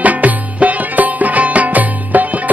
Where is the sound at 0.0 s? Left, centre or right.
Right.